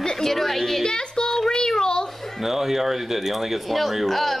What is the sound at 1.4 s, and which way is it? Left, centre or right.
Child singing, centre.